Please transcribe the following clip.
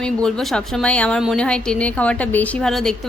আমি বলবো সবসময় আমার মনে হয় ট্রেনের খাবারটা বেশি ভালো দেখতে।